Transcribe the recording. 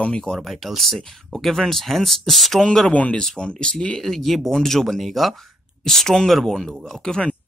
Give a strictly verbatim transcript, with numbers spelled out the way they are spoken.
Atomic orbitals से। Okay friends, hence stronger bond is formed, इसलिए ये बॉन्ड जो बनेगा स्ट्रॉन्गर बॉन्ड होगा। Okay friend.